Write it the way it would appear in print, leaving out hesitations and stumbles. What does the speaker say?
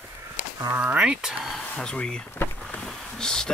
Alright, as we step